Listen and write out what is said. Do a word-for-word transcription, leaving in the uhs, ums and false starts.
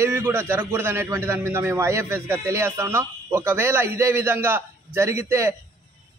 ఏవి కూడా జరగకూడదు అనేటువంటి దాని మీద మేము ఐఎఫ్ఎస్గా తెలియజేస్తా ఉన్నాం. ఒకవేళ ఇదే విధంగా జరిగితే.